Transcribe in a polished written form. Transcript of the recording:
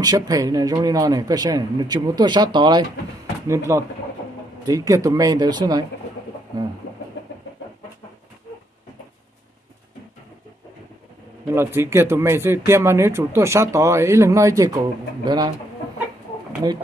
Siab phem ne zoo li no ne, koj saib nws tsis mus tuaj sab tod li, nws los txiv kiag tus me ntawd xwb na. Nws los txiv kiag tus me xwb, tiag mas nws yuav tsum tuaj sab tod ib leeg noj ib ceg kaum ntawd na. Nws.